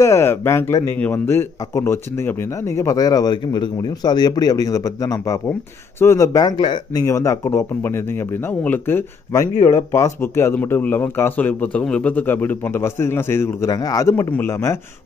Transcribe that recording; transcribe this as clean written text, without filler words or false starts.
பேங்க்கில் நீங்கள் வந்து அக்கௌண்ட் வச்சுருந்தீங்க அப்படின்னா நீங்கள் 10,000 வரைக்கும் எடுக்க முடியும். ஸோ அது எப்படி அப்படிங்கிறத பற்றி தான் நம்ம பார்ப்போம். ஸோ இந்த பேங்க்கில் நீங்கள் வந்து அக்கௌண்ட் ஓப்பன் பண்ணியிருந்தீங்க அப்படின்னா உங்களுக்கு வங்கியோட பாஸ்புக்கு, அது மட்டும் இல்லாமல் காசோலை புத்தகம், விபத்து காப்பீடு போன்ற வசதிகள்லாம் செய்து கொடுக்குறாங்க. அது மட்டும் இல்லாமல்